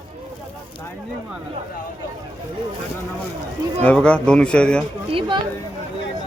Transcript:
हे बघा, दोन उशा आहेत या. ही बघ.